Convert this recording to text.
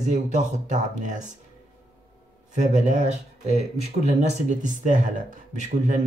وتاخد تعب ناس. فبلاش، مش كل الناس اللي تستاهلك، مش كل.